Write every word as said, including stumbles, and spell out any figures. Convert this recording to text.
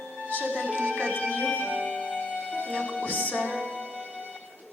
Ще декілька днів, як усе.